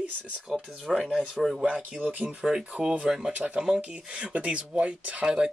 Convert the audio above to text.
This sculpt is very nice, very wacky looking, very cool, very much like a monkey, with these white highlights.